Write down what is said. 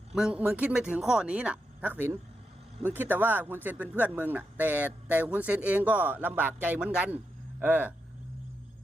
มึงคิดไม่ถึงข้อนี้น่ะ ทักษิณ มึงคิดแต่ว่าฮุนเซนเป็นเพื่อนมึงน่ะ แต่ฮุนเซนเองก็ลำบากใจเหมือนกัน เออ